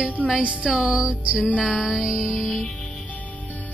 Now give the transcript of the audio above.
My soul tonight.